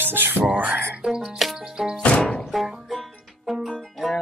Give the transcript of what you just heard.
This far. And